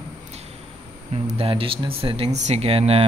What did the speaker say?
The additional settings you can